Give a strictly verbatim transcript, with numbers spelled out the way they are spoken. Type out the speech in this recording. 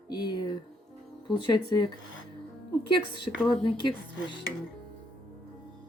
І виходить як, ну, кекс, шоколадний кекс з вишнями.